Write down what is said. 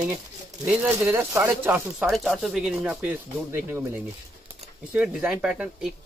Range wise देखा जाए 450 रुपये की रेंज में आपको ये सूट देखने को मिलेंगे। इसमें डिजाइन पैटर्न एक।